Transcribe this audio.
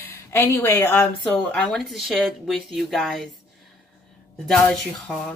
Anyway, so I wanted to share with you guys the Dollar Tree haul.